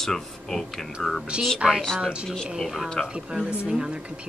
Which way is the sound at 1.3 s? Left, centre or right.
Right.